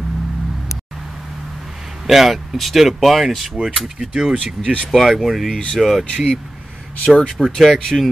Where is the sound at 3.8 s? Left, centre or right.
Centre.